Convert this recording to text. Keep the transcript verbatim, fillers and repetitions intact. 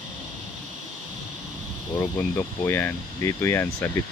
Puro bundok po yan. Dito yan sa